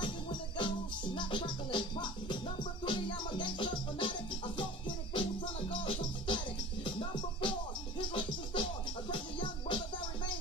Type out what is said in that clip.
When it goes, snap, crackling, pop. Number three, I'm a gangster fanatic. I smoke any fool trying to cause some static. Number four, here's what's the store. A crazy young brother that remains.